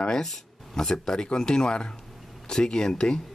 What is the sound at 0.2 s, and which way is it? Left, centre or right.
Speech, centre.